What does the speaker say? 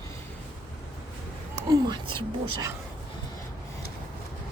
Матір Божа.